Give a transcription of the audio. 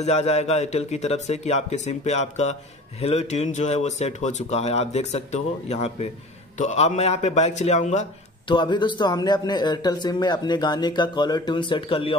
आ जाएगा एयरटेल की तरफ से कि आपके सिम पे आपका हेलो ट्यून जो है वो सेट हो चुका है, आप देख सकते हो यहाँ पे। तो अब मैं यहाँ पे बैक चले आऊँगा। तो अभी दोस्तों हमने अपने एयरटेल सिम में अपने गाने का caller tune set कर लिया।